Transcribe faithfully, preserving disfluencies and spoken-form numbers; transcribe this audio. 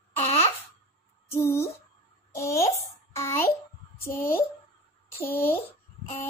F G H I J K.